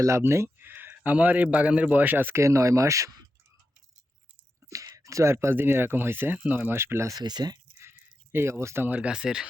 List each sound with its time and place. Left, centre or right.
0.0 s speech: right
4.7 s speech: right
7.1 s speech: right
7.8 s a sound: right
9.0 s speech: centre